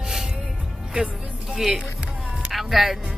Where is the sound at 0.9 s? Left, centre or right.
Right.